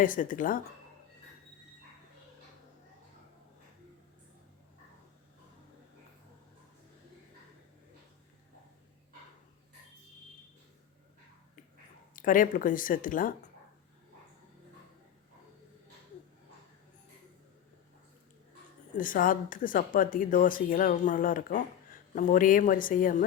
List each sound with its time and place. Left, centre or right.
0.0 s speech: left
12.1 s speech: left
18.9 s speech: left